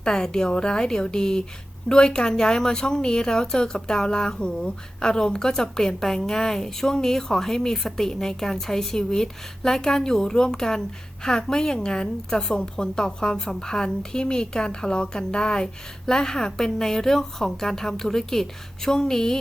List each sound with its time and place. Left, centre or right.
0.0 s a woman's voice: centre